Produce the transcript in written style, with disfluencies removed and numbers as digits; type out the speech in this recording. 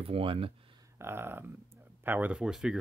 1 Power of the Force figure.